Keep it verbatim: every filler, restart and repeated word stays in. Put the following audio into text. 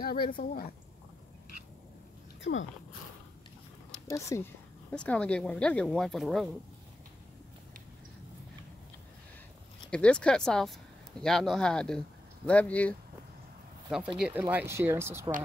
Y'all ready for one? Come on. Let's see. Let's go and get one. We gotta get one for the road. If this cuts off, y'all know how I do. Love you. Don't forget to like, share, and subscribe.